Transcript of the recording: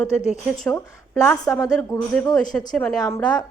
দেখেছো। প্লাস আমাদের গুরুদেবও এসেছে, মানে আমরা।